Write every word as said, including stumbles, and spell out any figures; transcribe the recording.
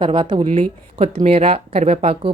తర్వాత ఉల్లి, కొత్తిమీర, కరివేపాకు.